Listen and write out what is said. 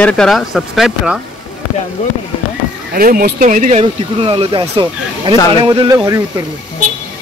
Share करा, subscribe करा. अरे मस्त, माहिती काय, बघ तिकडून आलं ते असं आणि पाण्यामध्ये लय भारी उतरलं.